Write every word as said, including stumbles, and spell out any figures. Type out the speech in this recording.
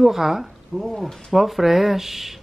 Ka? Oo. Wow, fresh.